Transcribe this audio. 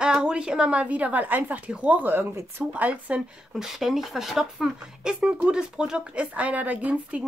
Hole ich immer mal wieder, weil einfach die Rohre irgendwie zu alt sind und ständig verstopfen. Ist ein gutes Produkt, ist einer der günstigen.